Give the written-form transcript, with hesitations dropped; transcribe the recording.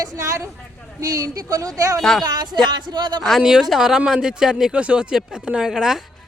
చేసినారు. నీ ఇంటి కొలువు దేవ నీకు ఆశీర్వాదం. ఆ న్యూస్ ఎవరమ్మా అందించారు నీకు? సోచి చెప్పేస్తున్నావు ఇక్కడ.